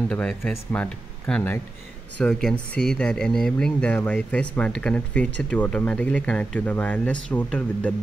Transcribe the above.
The Wi-Fi SmartConnect. So you can see that enabling the Wi-Fi Smart Connect feature to automatically connect to the wireless router with the